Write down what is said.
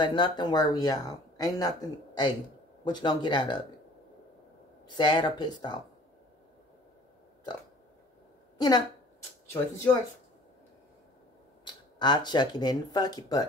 Let nothing worry y'all. Ain't nothing, hey, what you gonna get out of it? Sad or pissed off? So, you know, choice is yours. I chuck it in the fuck it bucket.